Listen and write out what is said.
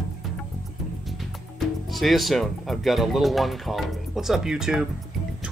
See you soon. I've got a little one calling me. What's up, YouTube?